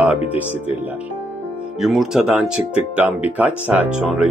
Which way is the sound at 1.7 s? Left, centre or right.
Centre.